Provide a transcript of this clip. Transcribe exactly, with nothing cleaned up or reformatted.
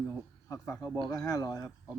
ผักฝากทบก็ห้าร้อยครับ